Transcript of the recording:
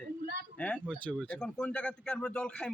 হ্যাঁ? বুঝছি, বুঝছি। এখন কোন জায়গা থেকে আমরা জল খাই?